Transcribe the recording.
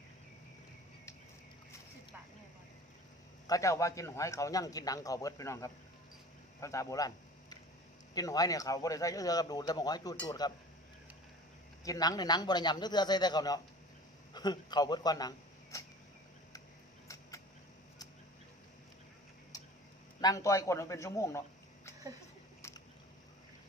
10 บาทเนี่ยบ่ เขาเจ้าว่ากินหอยเขายั่งกินหนังเขาเบิดพี่น้องครับ ภาษาโบราณ กินหอยเนี่ยเขาบ่ได้ใส่เยอะๆครับดูดแต่บ่หอยจูดๆครับ กินหนังในหนังบ่ได้ยำเทื่อใส่แต่เขาเนาะ เขาเบิดก่อนหนัง นั่งต่อยคนมันเป็นชั่วโมงเนาะ